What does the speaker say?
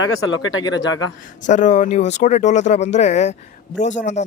ಜಾಗ sir, locate ಆಗಿರೋ ಜಾಗ? ಸರ್, ನೀವು ಹೊಸಕೋಟೆ ಟೋಲ್ ಹತ್ರ ಬಂದರೆ ಬ್ರೋಝೋನ್ ಅಂತ.